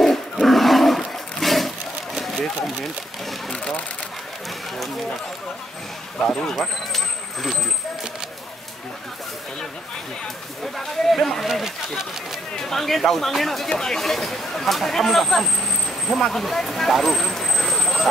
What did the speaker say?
Dia komen, kita baru, Pak. Beli, beli. Daun. Kamu, kamu. Daru.